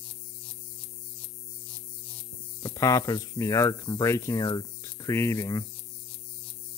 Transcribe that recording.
The pop is the arc breaking or creating.